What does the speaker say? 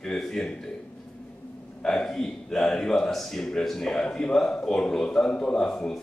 Creciente. Aquí la derivada siempre es negativa, por lo tanto la función